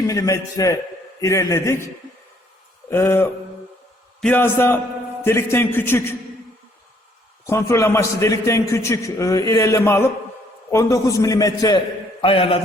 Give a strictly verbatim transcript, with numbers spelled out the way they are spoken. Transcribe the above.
Milimetre ilerledik. Ee, biraz da delikten küçük, kontrol amaçlı delikten küçük e, ilerleme alıp on dokuz milimetre ayarladık.